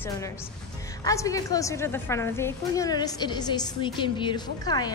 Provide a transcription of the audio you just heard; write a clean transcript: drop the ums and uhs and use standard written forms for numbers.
Owners. As we get closer to the front of the vehicle, you'll notice it is a sleek and beautiful Cayenne.